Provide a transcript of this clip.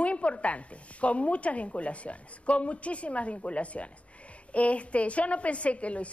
Muy importante, con muchas vinculaciones, con muchísimas vinculaciones. Yo no pensé que lo hiciera.